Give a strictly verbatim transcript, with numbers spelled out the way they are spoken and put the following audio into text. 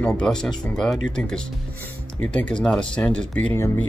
No blessings from God? You think it's you think it's not a sin just beating your meat?